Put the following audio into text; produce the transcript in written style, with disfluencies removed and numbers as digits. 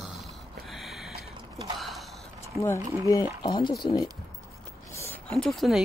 와, 정말 이게 한쪽 손에.